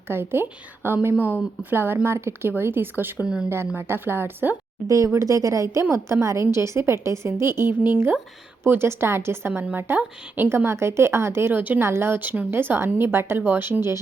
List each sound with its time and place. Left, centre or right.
0.1 s a woman's voice: right
4.9 s speech: right
5.9 s a woman's voice: right
11.6 s speech: right
11.9 s a woman's voice: right